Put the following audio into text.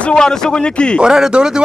Waanu sugunyikii. Wareer dawladda.